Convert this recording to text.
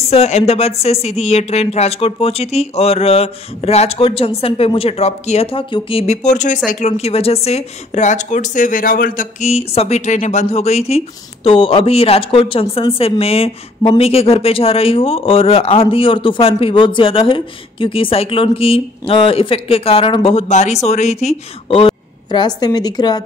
अहमदाबाद से सीधी ये ट्रेन राजकोट पहुंची थी और राजकोट जंक्शन पे मुझे ड्रॉप किया था, क्योंकि बिपोरजॉय साइक्लोन की वजह से राजकोट से वेरावल तक की सभी ट्रेनें बंद हो गई थी। तो अभी राजकोट जंक्शन से मैं मम्मी के घर पे जा रही हूँ और आंधी और तूफान भी बहुत ज़्यादा है क्योंकि साइक्लोन की इफ़ेक्ट के कारण बहुत बारिश हो रही थी और रास्ते में दिख रहा।